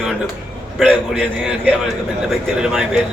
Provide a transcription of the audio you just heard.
കൊണ്ടും ഇവിടെ കൂടിയ നിങ്ങൾക്ക് ഏവർക്കും എന്റെ വ്യക്തിപരമായ പേരിൽ.